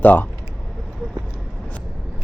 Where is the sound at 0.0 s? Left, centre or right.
Left.